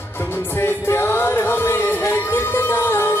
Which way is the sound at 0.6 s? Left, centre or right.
Left.